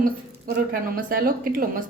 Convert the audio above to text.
પરોઠાનો મસાલો કેટલો મસ્ત.